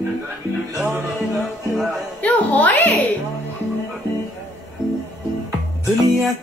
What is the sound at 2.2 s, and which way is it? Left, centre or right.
Music, left.